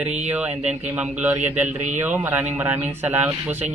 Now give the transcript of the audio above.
Rio and then kay Ma'am Gloria Del Rio. Maraming maraming salamat po sa inyo.